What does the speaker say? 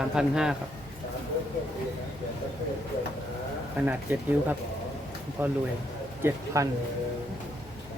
3,500ครับ ขนาด7 นิ้วครับ หลวงพ่อรวย7,000